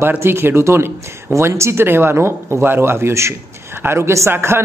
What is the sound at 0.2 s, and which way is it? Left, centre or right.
Speech, right.